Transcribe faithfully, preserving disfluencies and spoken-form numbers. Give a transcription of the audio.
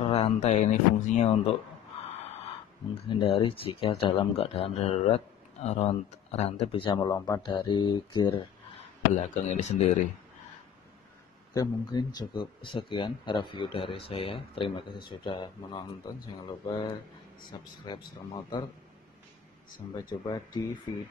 Rantai ini fungsinya untuk menghindari jika dalam keadaan darurat rantai bisa melompat dari gear belakang ini sendiri. Oke, mungkin cukup sekian review dari saya. Terima kasih sudah menonton. Jangan lupa subscribe Sermotor. Sampai jumpa di video.